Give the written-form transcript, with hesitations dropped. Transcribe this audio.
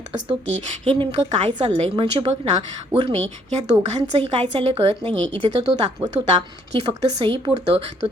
असतो की हे नेमकं काय चाललंय. म्हणजे बघ ना उर्मी, या दोघांचंही काय चाललंय कळत नाही आहे. इथे तर तो दाखवत होता की फक्त सहीपुरतं तो.